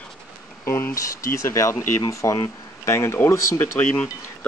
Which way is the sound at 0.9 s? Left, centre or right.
Left.